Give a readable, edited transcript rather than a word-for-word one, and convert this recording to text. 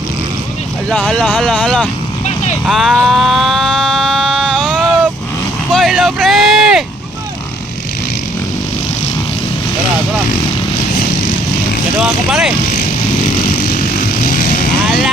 Hala, hala, hala, hala. Ah, oh, boy, pre! Tara, tara. Kedua ko pare. Ala.